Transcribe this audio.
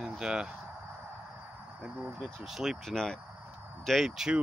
And maybe we'll get some sleep tonight. Day 2